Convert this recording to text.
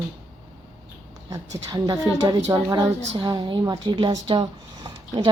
লাগছে ঠান্ডা, ফিল্টারে জল ভরা হচ্ছে। হ্যাঁ, এই মাটির গ্লাসটা এটা।